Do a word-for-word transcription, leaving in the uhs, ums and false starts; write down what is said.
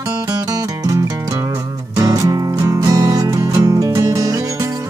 (no speech)